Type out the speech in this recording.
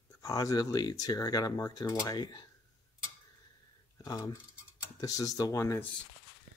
The positive leads here, I got it marked in white. This is the one that's